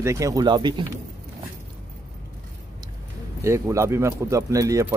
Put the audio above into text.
देखें गुलाबी, एक गुलाबी मैं खुद अपने लिए।